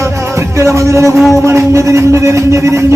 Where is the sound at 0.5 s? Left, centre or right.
Right.